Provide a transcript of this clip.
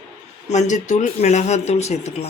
மஞ்சத்தூள், மிளகாத்தூள் சேர்த்துக்கலாம்.